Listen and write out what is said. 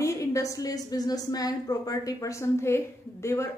Industrialist, businessman, property person थे। They were